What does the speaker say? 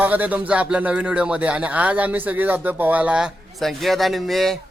स्वागत आहे तुमचं आपल्या नवीन व्हिडिओमध्ये. आणि आज आम्ही सगळे जातोय पवायला, संकेत आणि मी.